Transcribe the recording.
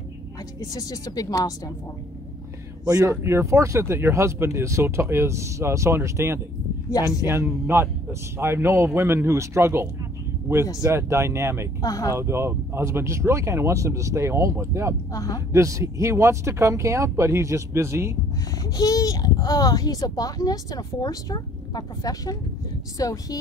It's just a big milestone for me. Well, you're fortunate that your husband is so understanding. Yes, and not. I know of women who struggle with that dynamic. The husband just really kind of wants them to stay home with them. Does he wants to come camp, but he's just busy? He's a botanist and a forester by profession, so he.